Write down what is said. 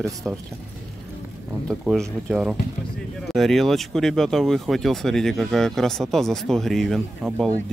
Представьте. Вот такую жгутяру. Тарелочку, ребята, выхватил. Смотрите, какая красота за 100 гривен. Обалдеть.